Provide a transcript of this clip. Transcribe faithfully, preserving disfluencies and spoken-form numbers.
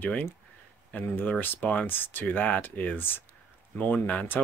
Doing? And the response to that is Mon Nanto.